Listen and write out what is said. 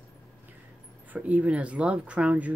For even as love crowned you